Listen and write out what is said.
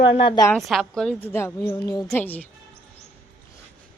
ના દાણ સાફ કરી દીધા, એવું ને એવું થઈ ગયું.